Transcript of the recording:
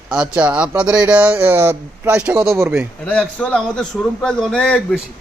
আচ্ছা, আপনাদের এটা প্রাইসটা কত পড়বে? এটা অ্যাকচুয়াল আমাদের শোরুম প্রাইস অনেক বেশি।